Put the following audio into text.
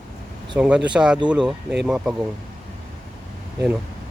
So hanggang doon sa dulo, may mga pagong. Ayan o.